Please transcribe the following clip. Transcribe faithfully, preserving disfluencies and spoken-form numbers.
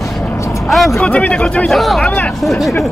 あ、こっち見てこっち見て、危ない。